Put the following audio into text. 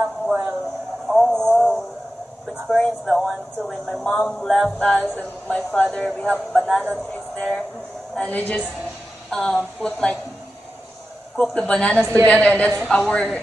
Boil. Oh, wow. We experienced that one too when my mom left us and my father. We have banana trees there, and we just put like cook the bananas together, and that's our.